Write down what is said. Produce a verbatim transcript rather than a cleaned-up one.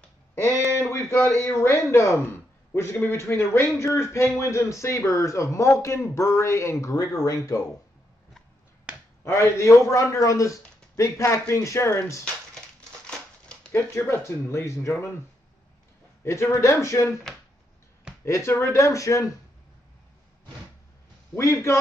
And we've got a random, which is gonna be between the Rangers, Penguins, and Sabres of Malkin, Bure, and Grigorenko. All right, the over-under on this big pack being Sharon's. Get your bets in, ladies and gentlemen. It's a redemption. It's a redemption. We've got